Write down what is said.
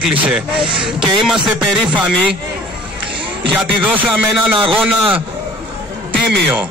Έκλεισε. Και είμαστε περήφανοι γιατί δώσαμε έναν αγώνα τίμιο.